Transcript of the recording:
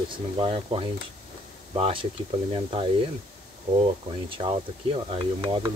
Se não vai a corrente baixa aqui para alimentar ele, ou a corrente alta aqui, ó, aí o módulo.